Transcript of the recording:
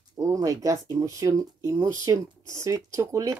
Oh my gosh, emotion, emotion, sweet chocolate.